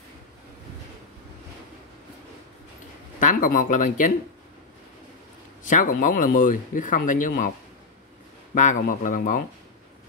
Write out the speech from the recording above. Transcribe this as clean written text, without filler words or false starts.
8 cộng 1 là bằng 9. 6 cộng 4 là 10, viết 0 ta nhớ 1. 3 cộng 1 là bằng 4.